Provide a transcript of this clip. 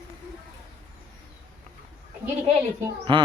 খিচুড়ি খেয়ে নিয়েছি।